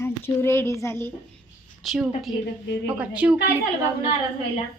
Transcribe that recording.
चिव ready झाली. चिव हो का, चिव. काय झालं बाबू नाराज व्हायला?